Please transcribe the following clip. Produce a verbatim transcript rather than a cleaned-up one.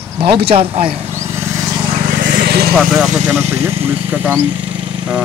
भाव विचार आया है। ठीक बात है, आपका कहना सही है। पुलिस का काम।